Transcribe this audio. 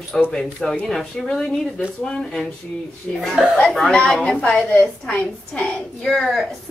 Open. So, you know, she really needed this one, and she Let's magnify this times 10. Your